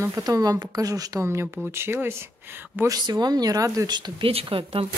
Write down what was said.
Но потом вам покажу, что у меня получилось. Больше всего меня радует, что печка там.